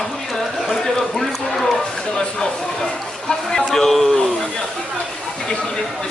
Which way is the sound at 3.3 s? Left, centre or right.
Centre.